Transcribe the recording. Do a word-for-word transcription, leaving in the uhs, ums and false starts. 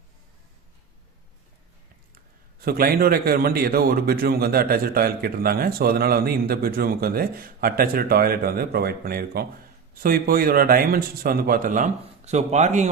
So கிளைண்டோட requirement ஏதோ ஒரு பெட்ரூமுக்கு வந்து அட்டாச்சு டாய்லெட் கேட்டிருந்தாங்க. ஸோ அதனால் வந்து இந்த பெட்ரூமுக்கு வந்து அட்டாச்சு டாய்லெட் வந்து ப்ரொவைட் பண்ணியிருக்கோம். ஸோ இப்போ இதோட டைமென்ஷன்ஸ் வந்து பார்த்துடலாம். So parking.